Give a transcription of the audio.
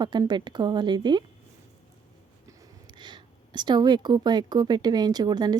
పక్కన పెట్టుకోవాలి. ఇది స్టవ్ ఎక్కువ పెట్టి వేయించకూడదండి.